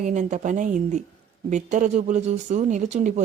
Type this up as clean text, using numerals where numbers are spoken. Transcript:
పనయింది. బిత్తర చూపులు చూస్తూ నిలుచుండిపోయాడు.